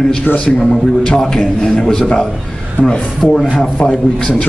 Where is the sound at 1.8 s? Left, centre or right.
Centre.